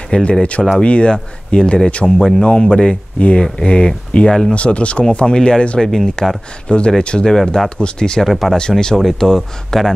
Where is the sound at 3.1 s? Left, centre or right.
Left.